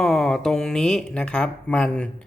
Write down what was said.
ตรงนี้นะครับมัน